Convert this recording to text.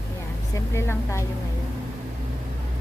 Ayan, simple lang tayo ngayon.